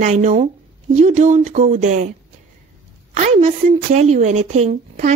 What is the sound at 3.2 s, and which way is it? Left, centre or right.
Speech, right.